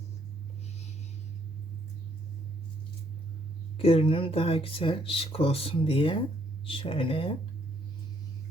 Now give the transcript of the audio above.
Görünüm daha güzel, şık olsun diye şöyle.